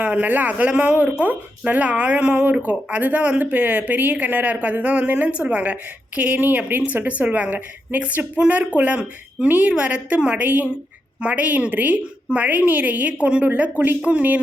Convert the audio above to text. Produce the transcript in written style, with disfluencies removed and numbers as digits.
நல்லா அகலமாகவும் இருக்கும், நல்லா ஆழமாகவும் இருக்கும். அதுதான் வந்து பெரிய கிணறாக இருக்கும். அதுதான் வந்து என்னன்னு சொல்லுவாங்க, கேணி அப்படின்னு சொல்லிட்டு சொல்லுவாங்க. நெக்ஸ்ட்டு புனர்குளம். நீர் வரத்து மடையின்றி மழை நீரையே கொண்டுள்ள குளிக்கும் நீர்.